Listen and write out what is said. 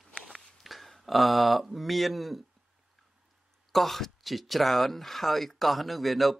មានកោះជាច្រើន ហើយកោះនឹងវានៅ